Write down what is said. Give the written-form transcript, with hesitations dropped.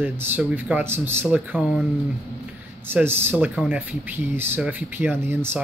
So we've got some silicone, it says silicone FEP, so FEP on the inside.